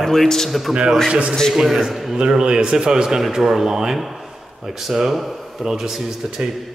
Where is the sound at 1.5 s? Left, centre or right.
Centre.